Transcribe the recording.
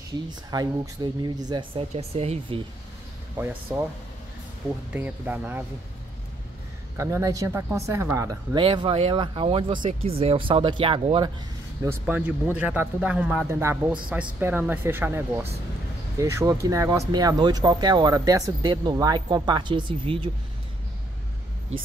Hilux 2017 SRV. Olha só por dentro da nave. Caminhonetinha tá conservada. Leva ela aonde você quiser. Eu saio daqui agora. Meus panos de bunda já tá tudo arrumado dentro da bolsa, só esperando nós fechar negócio. Fechou aqui negócio meia-noite, qualquer hora. Desce o dedo no like, compartilha esse vídeo. E